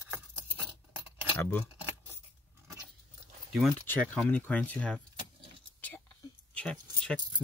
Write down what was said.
Abu, do you want to check how many coins you have? Check. Check, check.